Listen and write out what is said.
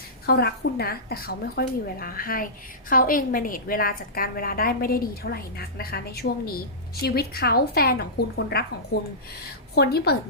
เขารักคุณนะ แต่เขาไม่ค่อยมีเวลาให้ เขาเอง manage เวลาจัดการเวลาได้ไม่ได้ดีเท่าไหร่นักนะคะ ในช่วงนี้ ชีวิตเขาแฟนของคุณคนรักของคุณ คนที่เปิด